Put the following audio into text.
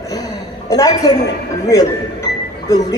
And I couldn't really believe.